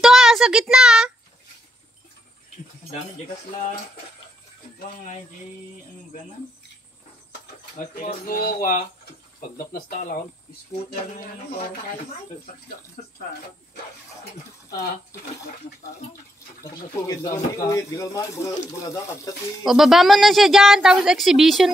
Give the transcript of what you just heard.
Ito ah, sa gitna ah. Dami, jagas lang. Wang ay di anong ganan. Pagdap na stalon. Scooter na yun ako. Ah. O, baba mo na siya dyan, tapos exhibition.